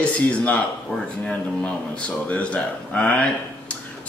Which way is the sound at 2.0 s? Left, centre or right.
Left.